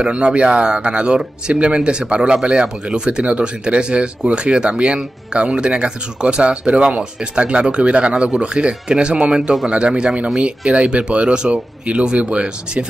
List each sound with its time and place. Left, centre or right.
0.0 s speech: right